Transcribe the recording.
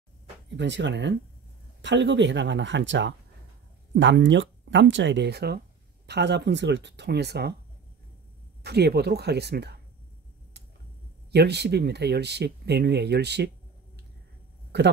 이번 시간에는 8급에 해당하는 한자 남역 남자에 대해서 파자 분석을 통해서 풀이해 보도록 하겠습니다. 열십입니다. 열십, 메뉴에 열십. 그다음.